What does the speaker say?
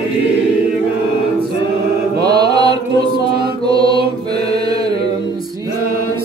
Զուարթնոց մանկունք վերն։